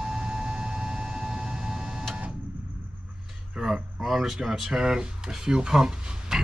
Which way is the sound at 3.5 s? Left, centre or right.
Centre.